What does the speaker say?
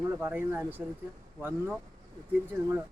നിങ്ങൾ പറയുന്നതനുസരിച്ച് വന്നു, തിരിച്ച് നിങ്ങൾ.